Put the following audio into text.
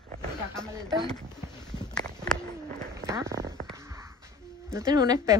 ¿Ah? ¿No tienes un espejo?